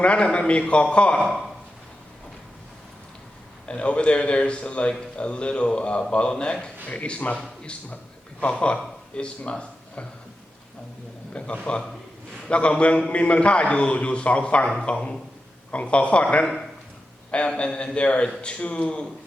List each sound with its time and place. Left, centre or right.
0.0 s a man's voice: left
3.7 s a man's voice: left
8.4 s speech: left
11.3 s a man's voice: left